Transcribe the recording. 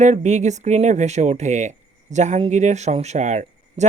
Big স্ক্রিনে ভেসে ওঠে জাহাঙ্গীরের সংসার।